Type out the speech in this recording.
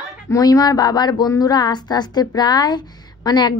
মহিমার বাবার বন্ধুরা আস্তে আস্তে প্রায় মানে।